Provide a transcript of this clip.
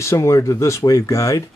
Similar to this waveguide.